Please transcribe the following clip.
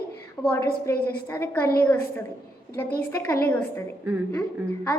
Water spray చేస్తే అది కర్లీగా వస్తుంది. ఇట్లా తీస్తే కర్లీగా వస్తుంది. అది.